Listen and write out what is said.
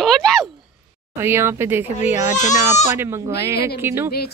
और यहाँ पे देखे भाई आज है ना आपा ने मंगवाए हैं किन्नू।